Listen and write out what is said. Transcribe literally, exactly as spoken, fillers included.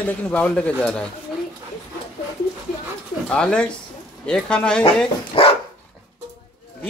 लेकिन बाउल लेके जा रहा है। एलेक्स एक खाना है एक।